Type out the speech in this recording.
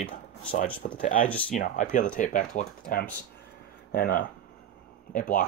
So I just put the tape. I just, you know, I peel the tape back to look at the temps, and it blocks.